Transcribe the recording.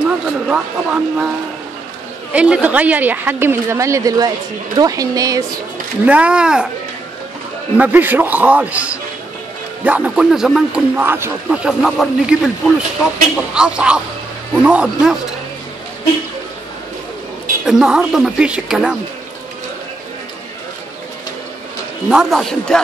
الناظر اللي راح طبعا ما. إيه اللي اتغير يا حاج من زمان لدلوقتي؟ روح الناس. لا، مفيش روح خالص. ده إحنا كنا زمان كنا 10 12 نفر نجيب الفول الصبح بالقصعه ونقعد نفطر. النهارده مفيش الكلام ده. النهارده عشان.